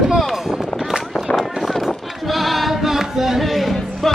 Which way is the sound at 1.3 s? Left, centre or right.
Centre.